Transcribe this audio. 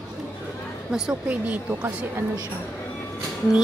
Mas okay dito kasi ano siya.